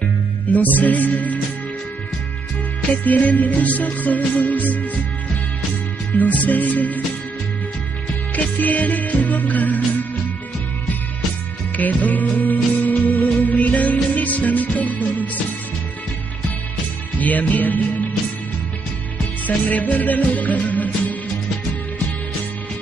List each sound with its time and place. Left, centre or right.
0.5 s music: left
3.0 s music: left
6.1 s music: left
8.5 s music: left
11.7 s music: left
17.2 s music: left
20.0 s music: left